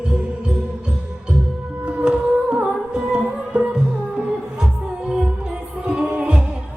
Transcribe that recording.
ขอนักประพันธ์เสก